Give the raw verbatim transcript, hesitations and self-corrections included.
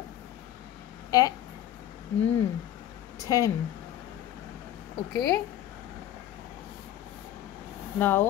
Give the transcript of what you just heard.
E, N, ten. Okay. Now.